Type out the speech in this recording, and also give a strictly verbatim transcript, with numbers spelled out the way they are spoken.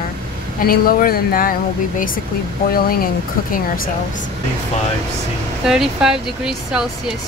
Any lower than that and we'll be basically boiling and cooking ourselves. thirty-five C. thirty-five degrees Celsius.